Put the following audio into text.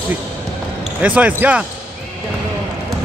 Sí. Eso es, ya.